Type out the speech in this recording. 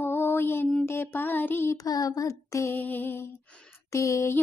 എന്റെ പരിഭവത്തെ. തേയും.